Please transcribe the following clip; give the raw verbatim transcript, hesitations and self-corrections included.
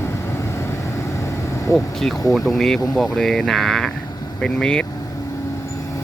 โอ้ขี้โคลนตรงนี้ผมบอกเลยหนาเป็นเมตร